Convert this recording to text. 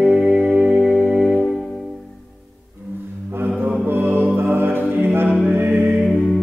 And the world that he had made.